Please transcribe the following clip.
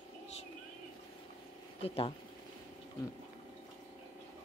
出た？うん。